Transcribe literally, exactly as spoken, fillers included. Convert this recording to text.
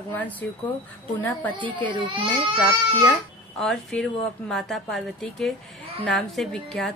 भगवान शिव को पुनः पति के रूप में प्राप्त किया और फिर वो माता पार्वती के नाम से विख्यात।